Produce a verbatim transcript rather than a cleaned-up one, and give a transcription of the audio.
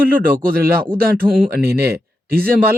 လွှတ်တော်ကိုယ်စားလှယ်ဦးသန်းထွန်းဦးအနေနဲ့ဒီဇင်ဘာ